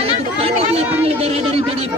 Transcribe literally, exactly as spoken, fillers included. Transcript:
Panitia penyelenggara daripada.